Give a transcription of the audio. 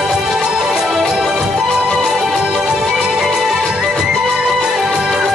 (no speech)